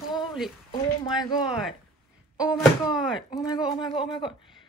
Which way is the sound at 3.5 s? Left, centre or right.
Centre.